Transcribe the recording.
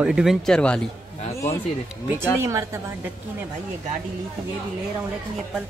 Adventure वाली। हाँ, कौन सी? पिछली मर्तबा डक्की ने भाई ये गाड़ी ली थी, ये भी ले रहा हूँ, लेकिन ये पल।